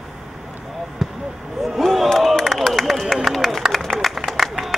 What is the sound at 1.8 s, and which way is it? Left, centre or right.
Crowd, centre.